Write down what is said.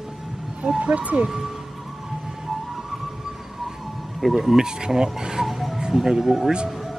So pretty. A little bit of mist come up from where the water is.